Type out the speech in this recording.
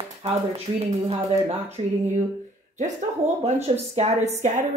how they're treating you, how they're not treating you. Just a whole bunch of scattering.